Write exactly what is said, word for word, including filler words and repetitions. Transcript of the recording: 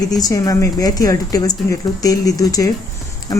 લીધી છે, એમાં મેં બેથી અઢી ટેબલ સ્પૂન જેટલું તેલ લીધું છે.